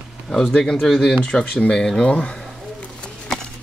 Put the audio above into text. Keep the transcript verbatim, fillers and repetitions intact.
I was digging through the instruction manual.